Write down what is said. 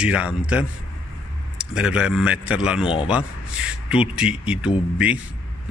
Girante per metterla nuova, tutti i tubi.